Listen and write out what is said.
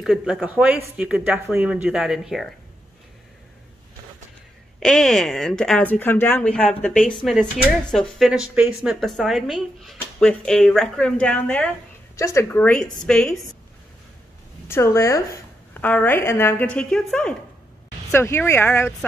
You could, like a hoist, you could definitely even do that in here. And as we come down, we have the basement is here. So finished basement beside me with a rec room down there. Just a great space to live. All right, and then I'm gonna take you outside. So here we are outside.